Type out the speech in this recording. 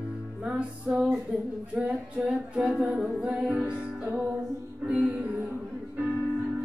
My soul's been drip, drip, dripping away slowly.